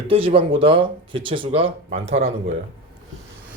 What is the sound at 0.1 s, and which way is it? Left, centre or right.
Speech, right.